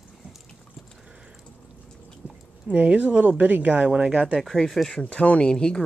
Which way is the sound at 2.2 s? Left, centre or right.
Right.